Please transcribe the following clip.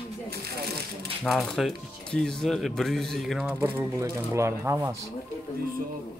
Narxi 200, 121 rubl ekan bularni hammasi.